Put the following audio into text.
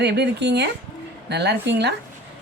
எப்படி இருக்கீங்க? நல்லா இருக்கீங்களா?